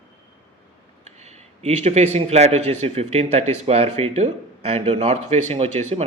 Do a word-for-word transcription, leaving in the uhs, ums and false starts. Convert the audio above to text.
East facing flat వచ్చేసి fifteen thirty square feet and north facing వచ్చేసి.